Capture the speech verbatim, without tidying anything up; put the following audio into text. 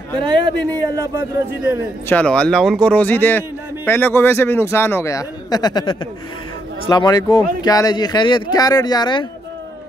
किराया भी नहीं, अल्लाह पाक रोजी देवे। चलो अल्लाह उनको रोजी दे। पहले को वैसे भी नुकसान हो गया। अस्सलाम वालेकुम, क्या हाल है जी, खैरियत? क्या रेट जा रहे हैं?